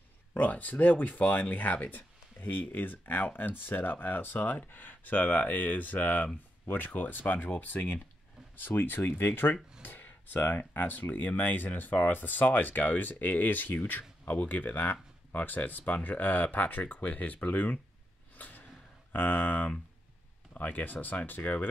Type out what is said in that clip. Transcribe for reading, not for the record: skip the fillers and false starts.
Right, so there we finally have it. He is out and set up outside. So that is, what do you call it, SpongeBob singing Sweet, Sweet Victory. So absolutely amazing as far as the size goes. It is huge. I will give it that. Like I said, Patrick with his balloon. I guess that's something to go with.